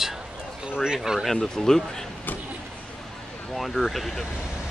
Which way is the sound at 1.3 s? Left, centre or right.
Centre.